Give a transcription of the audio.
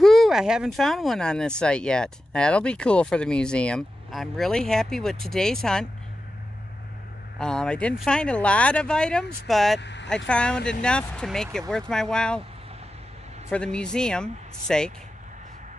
Woo, I haven't found one on this site yet. That'll be cool for the museum. I'm really happy with today's hunt. I didn't find a lot of items, but I found enough to make it worth my while for the museum's sake.